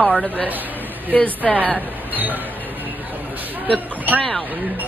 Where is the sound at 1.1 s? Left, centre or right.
Left.